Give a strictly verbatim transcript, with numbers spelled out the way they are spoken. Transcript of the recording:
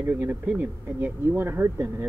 Rendering an opinion, and yet you want to hurt them and